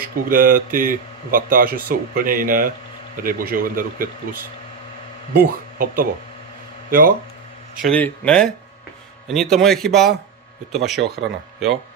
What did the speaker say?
Kde ty vatáže jsou úplně jiné. Nedej bože u Enderu 5+. Buch, hotovo. Jo? Čili ne, není to moje chyba, je to vaše ochrana, jo?